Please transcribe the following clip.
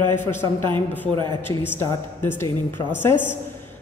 Dry for some time before I actually start the staining process.